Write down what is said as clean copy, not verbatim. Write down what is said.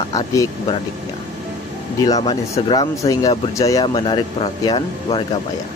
Adik-beradiknya di laman Instagram sehingga berjaya menarik perhatian warga maya.